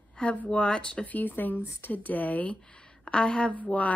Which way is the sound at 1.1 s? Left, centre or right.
Left.